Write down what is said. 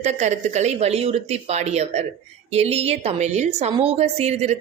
கருத்துக்களை வலியுறுத்திப் பாடியவர். எளிய தமிழில் சமூக சீர்திருத்த.